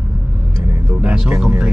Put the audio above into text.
Này, tôi Đa số công ty.